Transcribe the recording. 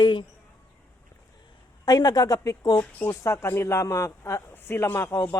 Ay nagagapi ko po sa kanila sila mga kaubayan.